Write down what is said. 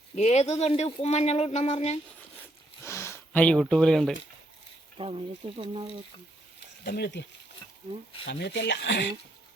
ഏത് തൊണ്ടി ഉപ്പും മഞ്ഞളും ഇടണമെന്ന് പറഞ്ഞ? ആ യൂട്യൂബിൽ കണ്ട്. തമിഴത്തിൽ. തമിഴത്തിയല്ല.